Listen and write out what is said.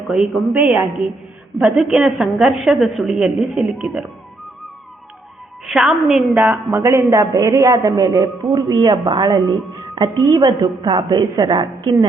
ಕೈಗೊಂಬೆಯಾಗಿ ಬದುಕಿನ ಸಂಘರ್ಷದ ಸುಳಿಯಲ್ಲಿ ಸಿಲುಕಿದರು. ಶ್ಯಾಮ್ನಿಂದ ಮಗಳಿಂದ ಬೇರೆಯಾದ ಮೇಲೆ ಪೂರ್ವಿಯ ಬಾಳಲ್ಲಿ ಅತೀವ ದುಃಖ, ಬೇಸರ, ಖಿನ್ನತೆ.